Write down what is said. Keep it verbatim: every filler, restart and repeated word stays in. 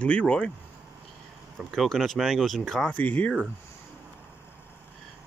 Leroy from Coconuts, Mangoes, and Coffee here.